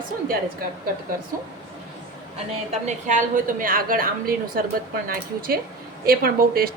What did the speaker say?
ને ત્યારે જ કટ કરશું. અને તમને ખ્યાલ હોય તો મેં આગળ આંબલીનું શરબત પણ નાખ્યું છે, એ પણ બહુ ટેસ્ટી.